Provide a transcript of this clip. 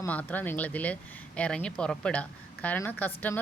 മാത്രം നിങ്ങളിതിൽ ഇറങ്ങി പുറപ്പെടുക. കാരണം കസ്റ്റമർ.